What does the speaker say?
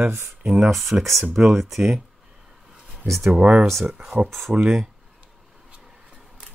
Have enough flexibility with the wires, hopefully.